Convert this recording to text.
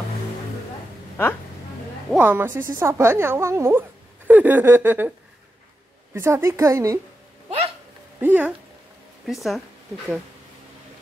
Hah? Wah, masih sisa banyak uangmu. Bisa 3 ini. Iya, bisa 3.